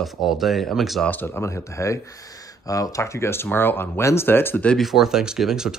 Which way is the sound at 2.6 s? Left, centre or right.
Left.